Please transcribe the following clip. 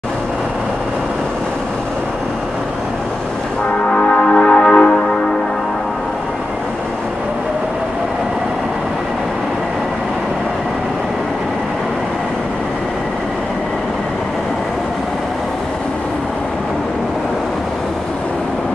(no speech)